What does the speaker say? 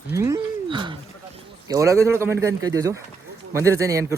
કેવો લાગ્યો થોડો કમેન્ટ કરીને કહી દેજો. મંદિરે જઈને એન્ડ.